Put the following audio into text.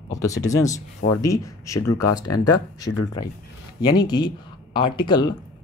Of the citizens for the scheduled caste and the scheduled tribe. यानी कि article